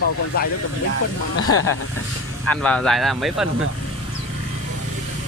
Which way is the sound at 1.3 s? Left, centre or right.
Left.